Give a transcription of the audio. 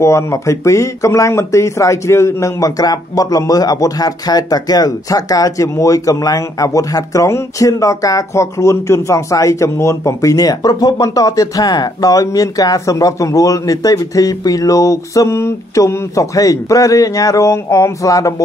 2022 កម្លាំងមន្ទីរស្រាវជ្រាវនិងបង្ក្រាបបទល្មើសអាវុធហត្ថខេត្តតាកែវសហការជាមួយកម្លាំងអាវុធហត្ថក្រុងឈានដល់ការឃាត់ខ្លួនជនសង្ស័យចំនួន7នាក់។ ប្រភពបន្តទៀតថា ដោយមានការសម្របសម្រួលនីតិវិធីពីលោកសឹមជុំសុខហេង ព្រះរាជអាជ្ញារងអមសាលាដំបូង។